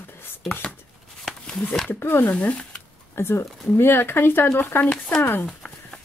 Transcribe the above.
Das ist echt eine Birne, ne? Also mehr kann ich da doch gar nichts sagen.